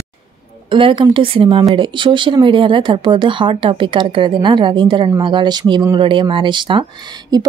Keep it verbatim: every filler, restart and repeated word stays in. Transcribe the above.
Welcome to cinema மேடை. Social மீடியாவில் தற்போது ஹாட் டாப்பிக்காக இருக்கிறதுனா ரவீந்திரன் மகாலட்சுமி இவங்களுடைய மேரேஜ் தான். இப்போ.